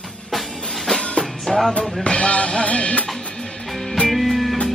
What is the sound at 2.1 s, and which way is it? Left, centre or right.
Music, left.